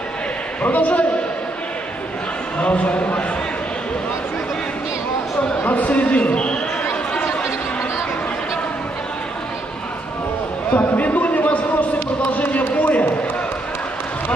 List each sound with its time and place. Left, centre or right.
0.6 s speech: left
2.6 s speech: left
5.7 s speech: left
6.8 s chatter: left
10.7 s a sound: left
12.3 s basketball bounce: left